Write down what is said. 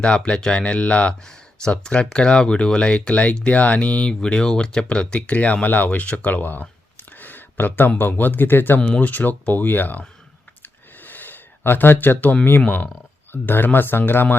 आपल्या चॅनलला सबस्क्राईब करा, व्हिडिओला एक लाईक द्या आणि व्हिडिओवरच्या प्रतिक्रिया आम्हाला अवश्य कळवा. प्रथम भगवद्गीतेचा मूळ श्लोक पाहूया. अथ चत्वमीम धर्मसंग्राम.